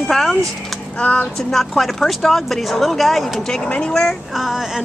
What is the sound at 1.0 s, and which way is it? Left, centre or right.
Speech, left.